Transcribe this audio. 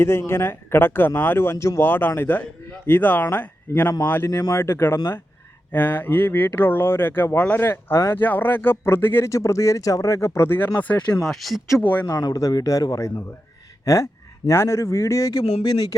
ഇതിങ്ങനെ കിടക്കുക. 4ഉം 5ഉം വാർഡാണിത്. ഇതാണ് ഇങ്ങനെ മാലിന്യമായിട്ട് കിടന്ന് ഈ വീട്ടിലുള്ളവരൊക്കെ വളരെ, അതായത് അവരുടെയൊക്കെ പ്രതികരിച്ച് പ്രതികരിച്ച് അവരുടെയൊക്കെ പ്രതികരണശേഷി നശിച്ചു പോയെന്നാണ് ഇവിടുത്തെ വീട്ടുകാർ പറയുന്നത്. ഞാനൊരു വീഡിയോയ്ക്ക് മുമ്പിൽ നിൽക്കാൻ.